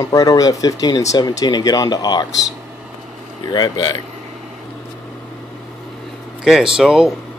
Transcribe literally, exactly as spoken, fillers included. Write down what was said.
Jump right over that fifteen and seventeen and get on to aux. Be right back. Okay, so.